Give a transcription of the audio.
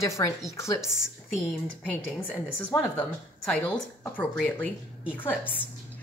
Different eclipse themed paintings, and this is one of them, titled appropriately, Eclipse.